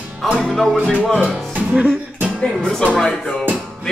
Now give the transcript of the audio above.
I don't even know what they was. But it's alright though.